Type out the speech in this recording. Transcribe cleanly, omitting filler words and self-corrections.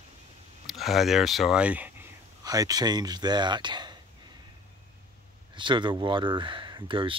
There, so I changed that so the water goes